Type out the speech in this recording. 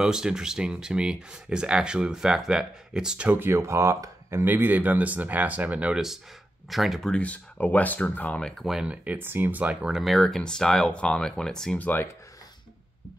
Most interesting to me is actually the fact that it's Tokyopop, and maybe they've done this in the past, I haven't noticed, trying to produce a Western comic when it seems like, or an American style comic when it seems like